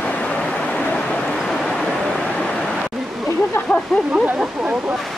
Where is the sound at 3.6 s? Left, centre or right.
Left.